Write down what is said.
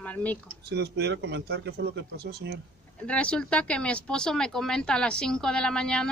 Malmico. Si nos pudiera comentar qué fue lo que pasó, señora. Resulta que mi esposo me comenta a las 5 de la mañana.